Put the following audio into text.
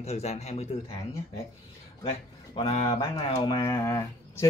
Thời gian 24 tháng nhé. Đấy. Đây, còn bác nào mà chưa.